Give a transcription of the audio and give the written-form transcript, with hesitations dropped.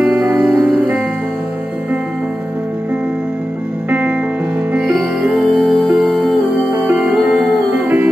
You.